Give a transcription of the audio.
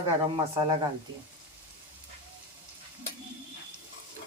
गरम मसाला घालते.